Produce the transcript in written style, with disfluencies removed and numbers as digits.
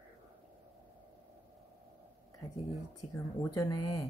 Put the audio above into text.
가지 지금 오전에.